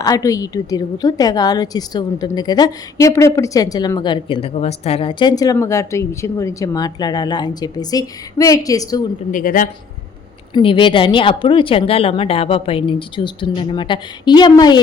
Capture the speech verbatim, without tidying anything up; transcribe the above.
అటు ఇటు తిరుగుతూ తెగ ఆలోచిస్తూ ఉంటుంది కదా, ఎప్పుడెప్పుడు చంచలమ్మ గారు కిందకు వస్తారా, చంచలమ్మ గారితో ఈ విషయం గురించి మాట్లాడాలా అని చెప్పేసి వెయిట్ చేస్తూ ఉంటుంది కదా నివేదాన్ని. అప్పుడు చెంగాలమ్మ డాబా పై నుంచి చూస్తుందన్నమాట. ఈ అమ్మాయి.